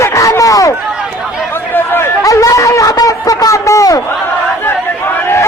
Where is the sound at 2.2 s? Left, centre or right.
Left.